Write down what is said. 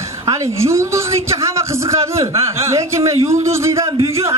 Hali yulduzlikka hamma qiziqadi. Lekin men yulduzlikdan bugun.